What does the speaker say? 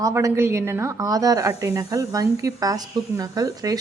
ஆவணங்கள் என்னென்னா, ஆதார் அட்டை நகல், வங்கி பாஸ்புக் நகல்,